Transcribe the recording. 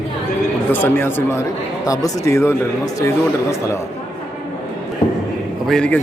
ബുദ്ധസന്യാസിമാർ തപസ് ചെയ്തുകൊണ്ടിരുന്ന സ്ഥലമാണ്. അപ്പോൾ എനിക്ക്